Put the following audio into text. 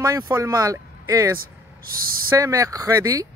Informal es c'est mercredi.